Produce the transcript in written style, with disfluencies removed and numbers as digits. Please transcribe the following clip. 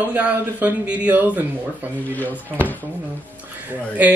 We got other funny videos and more funny videos coming soon. Right.